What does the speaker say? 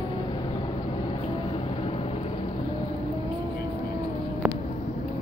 (no speech)